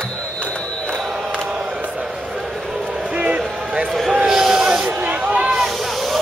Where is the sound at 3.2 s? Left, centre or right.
Right.